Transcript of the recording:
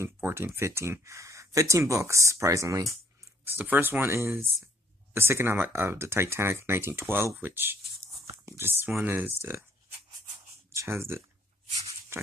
14, 15. 15 books, surprisingly. So the first one is The Sinking of the Titanic, 1912, which this one is the, which has the,